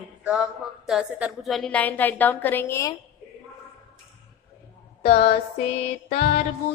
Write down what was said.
तो अब हम त से तरबूज वाली line write down करेंगे। त से तरबूज।